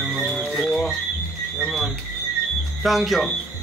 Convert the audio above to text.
Yeah, man. Thank you.